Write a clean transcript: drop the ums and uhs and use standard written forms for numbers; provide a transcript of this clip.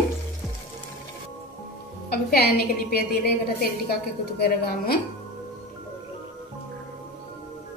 අපි පෑන් එක ලිපේ තියලා ඒකට තෙල් ටිකක් එකතු කරගමු.